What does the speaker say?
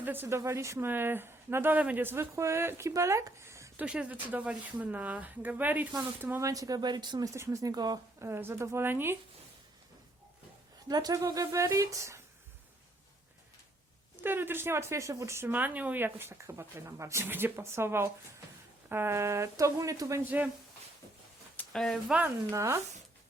Zdecydowaliśmy, na dole będzie zwykły kibelek, tu się zdecydowaliśmy na Geberit. Mamy w tym momencie Geberit, w sumie jesteśmy z niego zadowoleni. Dlaczego Geberit? Teoretycznie łatwiejszy w utrzymaniu i jakoś tak chyba tutaj nam bardziej będzie pasował. To ogólnie tu będzie wanna.